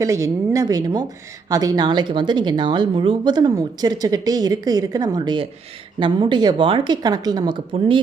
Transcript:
என்ன வேணுமோ அதை நாளைக்கு வந்து நீங்கள் நாள் முழுவதும் நம்ம உச்சரிச்சுக்கிட்டே இருக்க இருக்க நம்முடைய வாழ்க்கை கணக்கில் நமக்கு புண்ணிய.